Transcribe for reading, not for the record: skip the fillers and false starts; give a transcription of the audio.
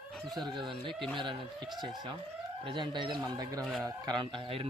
చూసారు కదండి, కెమెరా అనేది ఫిక్స్ చేసాం. ప్రజెంట్ అయితే మన దగ్గర కరెంట్ ఐరన్.